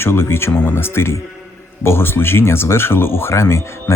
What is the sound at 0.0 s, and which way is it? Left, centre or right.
Speech, left.